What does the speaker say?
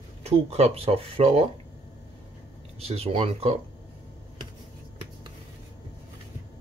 2 cups of flour. This is 1 cup.